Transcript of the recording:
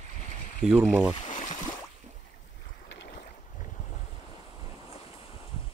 Юрмала.